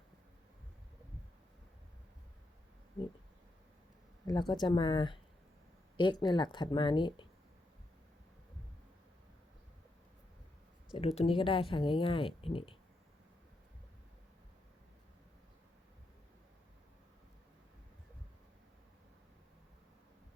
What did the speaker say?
นี่ เราก็จะมา x ในหลักถัดมานี้ จะดูตัวนี้ก็ได้ค่ะง่ายๆนี่